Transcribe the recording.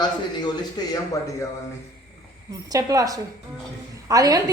నీకు లిస్ట్ ఏం పార్టీ కావాలి? చెప్పు లాస్ట్. అది కానీ.